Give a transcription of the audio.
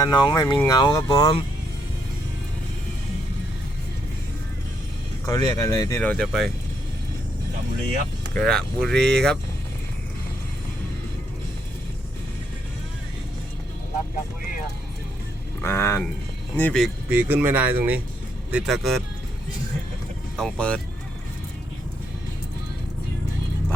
น้องไม่มีเงาครับผม เขาเรียกอะไรที่เราจะไป กระบุรีครับ กระบุรีครับ รับจากบุรีครับ มานนี่ปีขึ้นไม่ได้ตรงนี้ ติดจะเกิด ต้องเปิด